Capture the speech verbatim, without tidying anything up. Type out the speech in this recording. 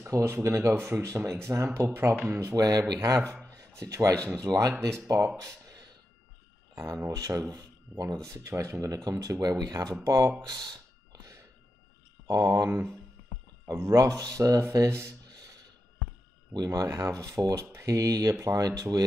Course, we're gonna go through some example problems where we have situations like this box, and we'll show one of the situations we're gonna come to where we have a box on a rough surface. We might have a force P applied to it.